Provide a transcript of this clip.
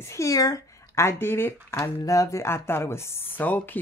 Here, I did it. I loved it. I thought it was so cute.